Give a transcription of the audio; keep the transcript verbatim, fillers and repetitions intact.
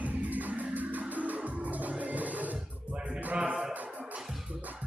Так, зібрався.